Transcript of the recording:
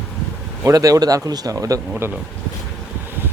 ওটা দে, ওটা আর খুলিস না, ওটা ওটা লো।